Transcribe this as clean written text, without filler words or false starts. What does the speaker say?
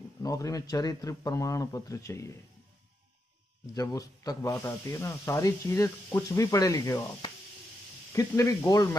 नौकरी में चरित्र प्रमाण पत्र चाहिए। जब उस तक बात आती है ना, सारी चीजें, कुछ भी पढ़े लिखे हो आप, कितने भी गोल्ड।